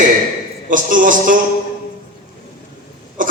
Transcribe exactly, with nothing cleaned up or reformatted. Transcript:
వస్తూ వస్తూ.